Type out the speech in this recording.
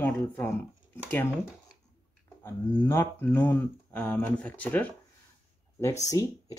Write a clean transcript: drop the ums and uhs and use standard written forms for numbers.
Model from Camut, a not known manufacturer. Let's see, it